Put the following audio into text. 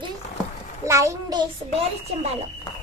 Line dates பேரிச்சம்பழம்.